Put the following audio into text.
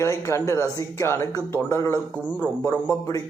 கண்டு ரசிக்க அணுக்கு தொண்டர்களுக்கும் ரொம்ப ரொம்ப பிடிக்கும்.